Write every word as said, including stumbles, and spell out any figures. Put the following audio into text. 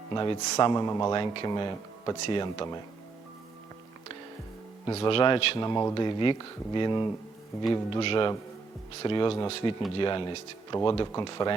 Навіть з самими маленькими пацієнтами. Незважаючи на молодий вік, він вів дуже серйозну освітню діяльність, проводив конференції.